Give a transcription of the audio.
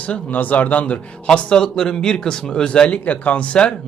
Nazardandır. Hastalıkların bir kısmı, özellikle kanser.